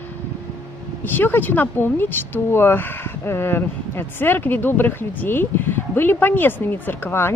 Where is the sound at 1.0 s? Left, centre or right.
Left.